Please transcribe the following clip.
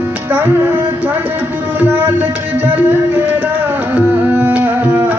دھن دھن گرو نانک جن کیرا۔